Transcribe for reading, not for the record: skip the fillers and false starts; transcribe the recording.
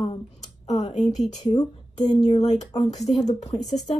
A&P 2, then you're like, because they have the point system.